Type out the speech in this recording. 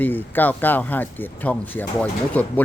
49957 ช่องเสี่ยบอยหมูสดบ